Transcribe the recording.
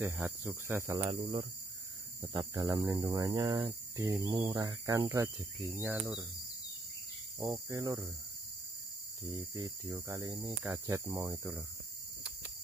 Sehat sukses selalu lur, tetap dalam lindungannya, dimurahkan rezekinya lur. Oke lur, di video kali ini kajet mau itu lur.